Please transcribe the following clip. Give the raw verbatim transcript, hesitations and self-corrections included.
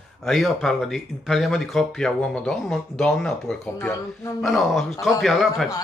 Ah, io parlo di, parliamo di coppia uomo-donna oppure coppia? No, non- Ma no, coppia allora.